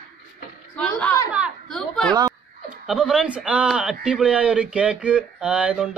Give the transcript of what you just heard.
കൊള്ളാം. അപ്പൊ ഫ്രണ്ട്സ്, അടിപൊളിയായ ഒരു കേക്ക് ആയതുകൊണ്ട്.